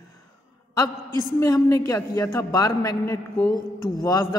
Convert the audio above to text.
अब इसमें हमने क्या किया था, बार मैग्नेट को to watch the